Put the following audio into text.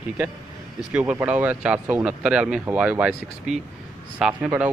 ठीक है। इसके ऊपर पड़ा हुआ है 469 रियाल में हवाई Y6P। साथ में पड़ा।